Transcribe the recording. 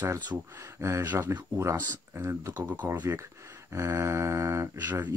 Sercu żadnych uraz do kogokolwiek, że w